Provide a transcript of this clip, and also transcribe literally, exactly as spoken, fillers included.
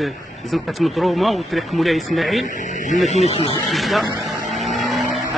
زنقة مدرومة وطريق مولاي إسماعيل بمدينة وجدة.